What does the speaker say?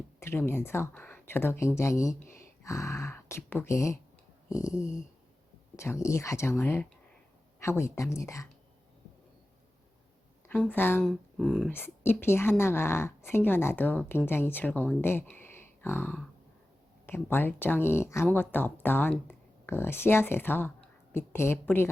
들으면서 저도 굉장히 기쁘게 이 과정을 하고 있답니다. 항상 잎이 하나가 생겨나도 굉장히 즐거운데 멀쩡히 아무것도 없던 그 씨앗에서 밑에 뿌리가